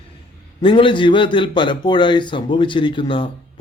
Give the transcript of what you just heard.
നിങ്ങളുടെ ജീവിതത്തിൽ പലപ്പോഴായി സംഭവിച്ചിരിക്കുന്ന